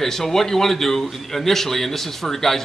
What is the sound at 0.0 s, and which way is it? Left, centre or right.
A man's voice, centre.